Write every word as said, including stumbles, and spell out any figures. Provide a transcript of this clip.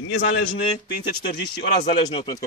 Niezależny pięćset czterdzieści oraz zależny od prędkości.